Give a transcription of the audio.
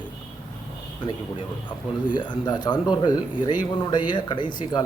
நினைக்கக்கூடியவர்கள். அப்பொழுது அந்த சான்றோர்கள் இறைவனுடைய கடைசி கால.